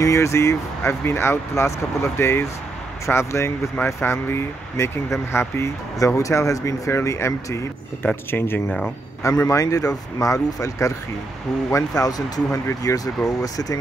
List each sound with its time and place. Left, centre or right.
0.0 s speech: left
8.3 s speech: left
8.6 s speech: centre
9.2 s speech: left